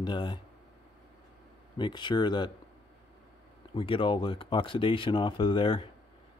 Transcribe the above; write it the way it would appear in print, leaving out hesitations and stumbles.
And make sure that we get all the oxidation off of there.